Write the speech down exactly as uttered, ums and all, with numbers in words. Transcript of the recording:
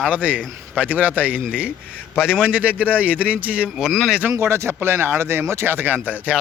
ఆడది పతివ్రత అయింది. పది మంది దగ్గర ఎదిరించి ఉన్న నిజం కూడా చెప్పలేని ఆడదేమో చేతకాంత.